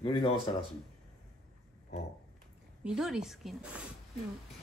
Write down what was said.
塗り直したらしい。うん。緑好きなの。